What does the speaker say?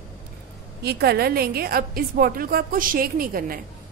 ये कलर लेंगे। अब इस बॉटल को आपको शेक नहीं करना है।